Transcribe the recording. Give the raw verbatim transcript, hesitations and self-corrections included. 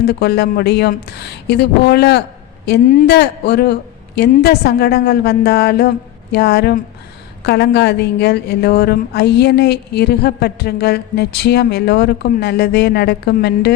கொள்ள முடியும். இதுபோல் எந்த ஒரு எந்த சங்கடங்கள் வந்தாலும் யாரும் கலங்காதீங்கள். எல்லோரும் ஐயனை இறுக பற்றுங்கள். நிச்சயம் எல்லோருக்கும் நல்லதே நடக்கும் என்று.